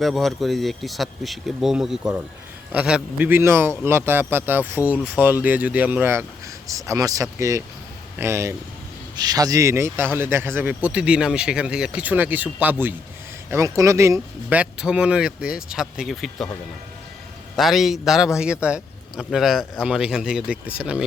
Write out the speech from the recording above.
ব্যবহার করি যে একটি ছাদ কৃষিকে বহুমুখীকরণ, অর্থাৎ বিভিন্ন লতা পাতা ফুল ফল দিয়ে যদি আমরা আমার ছাদকে সাজিয়ে নেই, তাহলে দেখা যাবে প্রতিদিন আমি সেখান থেকে কিছু না কিছু পাবই এবং কোনো দিন ব্যর্থ মনেতে ছাদ থেকে ফিরতে হবে না। তারই ধারাবাহিকতায় আপনারা আমার এখান থেকে দেখতেছেন আমি।